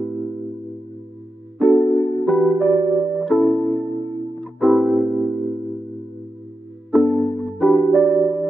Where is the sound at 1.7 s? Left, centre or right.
Left.